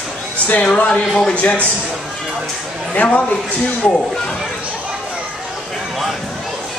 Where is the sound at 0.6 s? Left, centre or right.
Left.